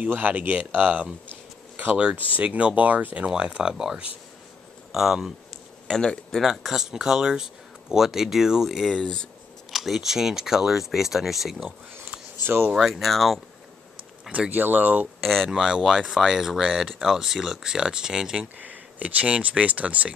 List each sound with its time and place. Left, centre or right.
0.0 s speech: right
3.3 s speech: centre
5.9 s speech: centre
8.9 s speech: centre
9.7 s speech: centre
12.7 s speech: centre
14.5 s speech: right
15.2 s speech: centre
15.5 s speech: centre
18.6 s speech: right